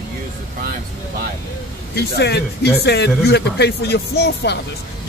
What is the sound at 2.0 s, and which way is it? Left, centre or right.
Speech, left.